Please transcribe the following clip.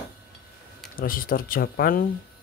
Resistor Japan.